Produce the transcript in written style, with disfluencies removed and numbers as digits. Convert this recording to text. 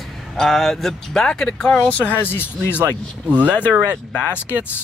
The back of the car also has these like leatherette baskets.